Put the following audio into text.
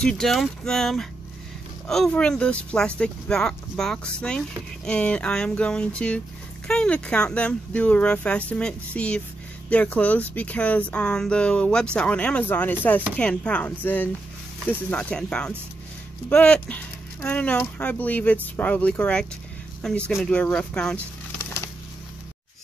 To dump them over in this plastic box thing, and I am going to kind of count them, do a rough estimate, see if they're close, because on the website on Amazon it says 10 pounds, and this is not 10 pounds. But I don't know, I believe it's probably correct. I'm just going to do a rough count.